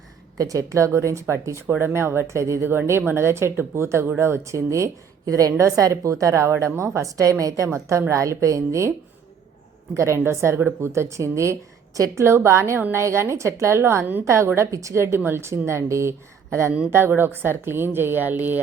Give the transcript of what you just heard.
ఇంకా చెట్ల గురించి పట్టించుకోవడమే అవ్వట్లేదు. ఇదిగోండి మునగ చెట్టు పూత కూడా వచ్చింది. ఇది రెండోసారి పూత రావడము. ఫస్ట్ టైం అయితే మొత్తం రాలిపోయింది, ఇంకా రెండోసారి కూడా పూత వచ్చింది. చెట్లు బాగానే ఉన్నాయి కానీ చెట్లల్లో అంతా కూడా పిచ్చిగడ్డి మొలిచిందండి. అదంతా కూడా ఒకసారి క్లీన్ చేయాలి.